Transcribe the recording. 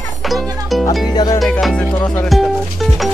आदमी ज़्यादा होने के कारण से थोड़ा सा रेस्ट कर रहे हैं।